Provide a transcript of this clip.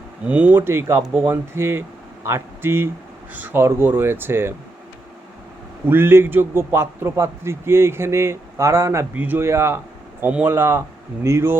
মোট এই কাব্যগ্রন্থে ৮টি সর্গ রয়েছে। উল্লেখযোগ্য পাত্রপাত্রী কে এখানে কারা না বিজয়া, কমলা, নীরদ।